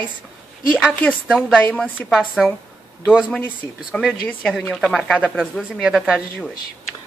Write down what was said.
E a questão da emancipação dos municípios. Como eu disse, a reunião está marcada para as 2:30 da tarde de hoje.